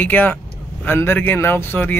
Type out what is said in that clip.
क्या अंदर के नर्व्स और ये।